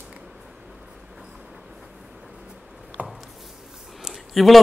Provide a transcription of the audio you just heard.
இவ்வளோ.